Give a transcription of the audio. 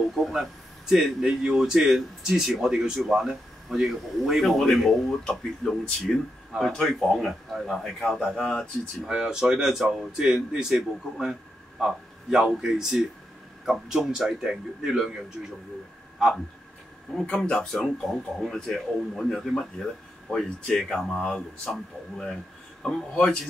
曲咧，即係你要即係支持我哋嘅説話咧，我亦好希望因為我哋冇特別用錢去推廣嘅，啊係靠大家支持。係啊，所以咧就即係呢四部曲咧啊，尤其是撳鐘仔訂閱呢兩樣最重要嘅啊。咁今集想講講咧，即係澳門有啲乜嘢咧可以借鑑下盧森堡咧。咁開始。